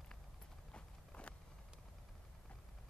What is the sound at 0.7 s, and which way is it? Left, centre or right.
Clip-clop, left.